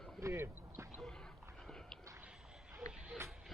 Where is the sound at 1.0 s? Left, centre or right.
Centre.